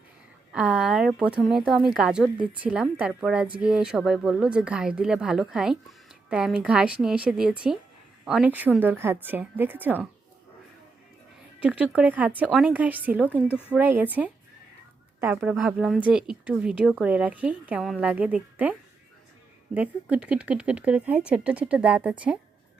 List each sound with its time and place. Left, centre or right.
0.5 s a woman's voice: centre
11.6 s a woman's voice: centre
15.4 s speech: centre